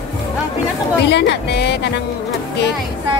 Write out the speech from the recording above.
Pila na te kanang hot cake?